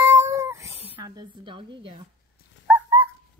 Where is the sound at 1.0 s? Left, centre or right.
Centre.